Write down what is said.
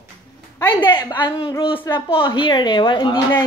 Ay, hindi. Ang rules lang po here eh. Well, hindi na.